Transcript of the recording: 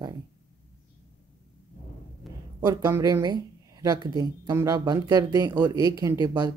और कमरे में रख दें। कमरा बंद कर दें और 1 घंटे बाद।